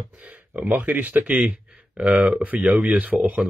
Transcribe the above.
Mag hierdie stukkie vir jou wees vanoggend.